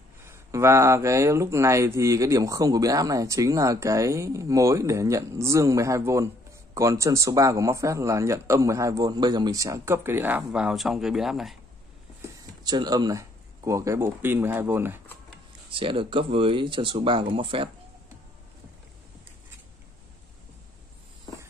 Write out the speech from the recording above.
Và cái lúc này thì cái điểm 0 của biến áp này chính là cái mối để nhận dương 12V. Còn chân số 3 của MOSFET là nhận âm 12V. Bây giờ mình sẽ cấp cái điện áp vào trong cái biến áp này. Chân âm này của cái bộ pin 12V này sẽ được cấp với chân số 3 của MOSFET.